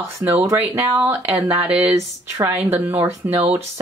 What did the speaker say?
Node right now, and that is trine the North Node.